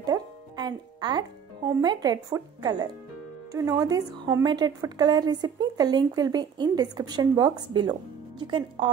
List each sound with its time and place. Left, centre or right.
0.0 s music: centre
1.8 s a woman's voice: centre